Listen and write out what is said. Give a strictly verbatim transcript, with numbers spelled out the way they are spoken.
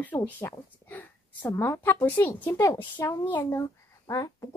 树小子。什么？他不是已经被我消灭了吗？不过。